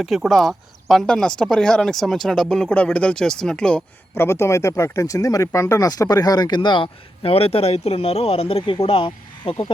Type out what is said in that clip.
కూడా పంట నష్టపరిహారానికి సంబంధించిన డబ్బులను కూడా విడుదల చేస్తున్నట్లు ప్రభుత్వం అయితే ప్రకటించింది. మరి పంట నష్టపరిహారం కింద ఎవరైతే రైతులు ఉన్నారో వారందరికీ కూడా ఒక్కొక్క